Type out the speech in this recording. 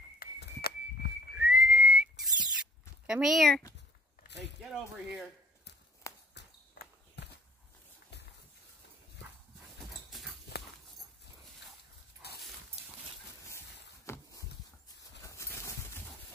Come here. Hey, get over here.